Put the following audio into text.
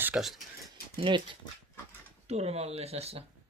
Paskasta. Nyt turvallisessa.